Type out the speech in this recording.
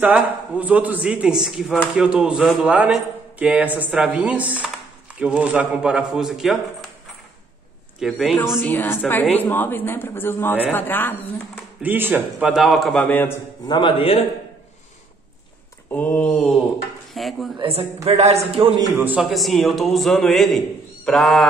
Tá, os outros itens que aqui eu tô usando lá, né? Que é essas travinhas, que eu vou usar com parafuso aqui, ó. Que é bem simples também. Parte dos móveis, né? Pra fazer os móveis quadrados, né? Lixa para dar o acabamento na madeira. Régua. Essa, verdade, isso aqui é o nível. Só que assim, eu tô usando ele pra